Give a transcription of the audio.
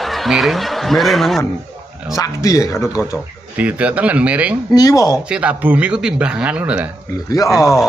Miring? Miring nengen. Sakti ya Gatotkaca. Di tengen miring? Ngiwa. Sik ta bumi ku timbangan ngono ta? Lho ya.